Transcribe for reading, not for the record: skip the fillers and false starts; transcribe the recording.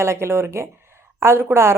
ಕೆಲವ್ರಿಗೆ, ಆದರೂ ಕೂಡ.